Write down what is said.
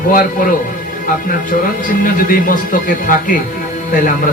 হওয়ার পরও আপনার চরণ চিহ্ন যদি মস্তকে থাকে, তাহলে আমরা।